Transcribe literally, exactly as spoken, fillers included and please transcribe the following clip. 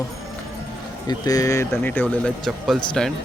इथे त्यांनी ठेवलेलं आहे चप्पल स्टँड.